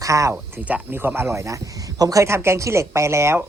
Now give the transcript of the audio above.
ข้าวถึงจะมีความอร่อยนะ ผมเคยทำแกงขี้เหล็กไปแล้ว